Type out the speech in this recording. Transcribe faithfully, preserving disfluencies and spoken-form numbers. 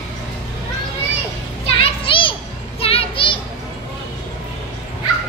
Daddy, Daddy.